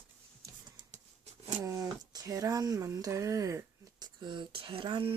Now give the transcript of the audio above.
계란 만들 그 계란.